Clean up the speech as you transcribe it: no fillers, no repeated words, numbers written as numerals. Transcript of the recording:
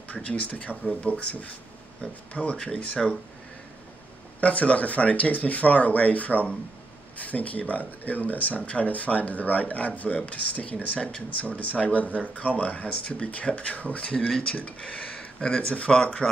Produced a couple of books of poetry, so that's a lot of fun. It takes me far away from thinking about illness. I'm trying to find the right adverb to stick in a sentence or decide whether the comma has to be kept or deleted. And it's a far cry.